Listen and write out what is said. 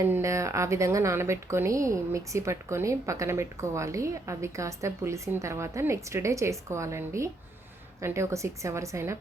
And ఆ విధంగా నానబెట్టుకొని మిక్సీ పట్టుకొని పక్కన పెట్టుకోవాలి. అది కాస్త పులిసిన తర్వాత నెక్స్ట్ డే చేసుకోవాలండి. అంటే ఒక 6 అవర్స్ అయినా.